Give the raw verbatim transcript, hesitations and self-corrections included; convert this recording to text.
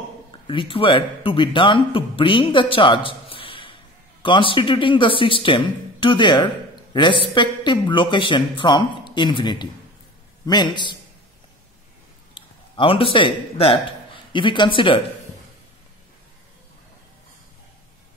Required to be done to bring the charge constituting the system to their respective location from infinity. Means, I want to say that if we consider